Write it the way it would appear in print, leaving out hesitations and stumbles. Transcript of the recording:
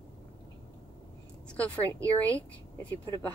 It's good for an earache if you put it behind.